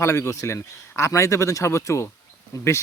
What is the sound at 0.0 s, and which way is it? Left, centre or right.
Speech, left.